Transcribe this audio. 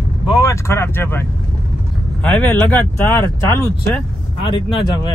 બહુ જ ખરાબ છે ભાઈ. હાઈવે લગાતાર ચાલુ જ છે, આ રીતના જ હવે.